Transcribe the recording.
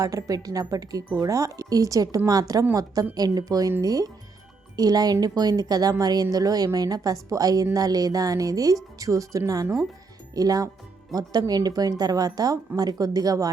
Water పెట్టినప్పటికీ కూడా ఈ చెట్టు మాత్రం మొత్తం ఎండిపోయింది. ఇలా ఎండిపోయింది కదా, మరి ఇందులో ఏమైనా పసుపు అయ్యిందా లేదా అనేది చూస్తున్నాను. ఇలా మొత్తం ఎండిపోయిన తర్వాత మరి కొద్దిగా.